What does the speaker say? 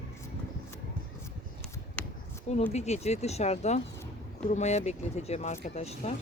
Bunu bir gece dışarıda kurumaya bekleteceğim arkadaşlar.